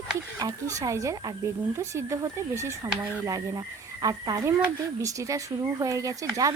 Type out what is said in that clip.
ঠিক একই সাইজের। আর বেগুন তো সিদ্ধ হতে বেশি সময়ই লাগে না। আর তারই মধ্যে বৃষ্টিটা শুরু হয়ে গেছে, যা।